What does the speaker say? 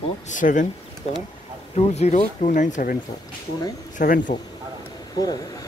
7 7 202974. 29 74. 4.